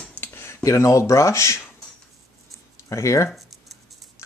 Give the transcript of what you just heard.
Get an old brush right here.